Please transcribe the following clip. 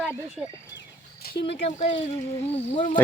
Simi tam kai.